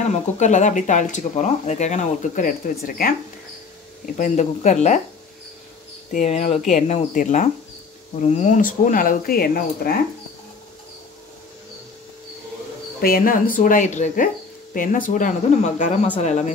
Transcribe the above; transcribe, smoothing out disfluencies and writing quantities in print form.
நம்ம குக்கரில் தான் அப்படியே தாளிச்சுக்க போகிறோம். அதுக்காக நான் ஒரு குக்கர் எடுத்து வச்சுருக்கேன். இப்போ இந்த குக்கரில் தேவையான அளவுக்கு எண்ணெய் ஊற்றிடலாம். ஒரு 3 ஸ்பூன் அளவுக்கு எண்ணெய் ஊற்றுறேன். இப்போ எண்ணெய் சூடாகிட்டு இருக்கு. இப்போ எண்ணெய் சூடானதும் நம்ம கரம் மசாலா எல்லாமே